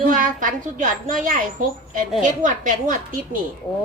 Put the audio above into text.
ว่าฝันสุดยอดน้อยใหญ่หกเจ็ดงวดแปดงวดติดนี่ โอ้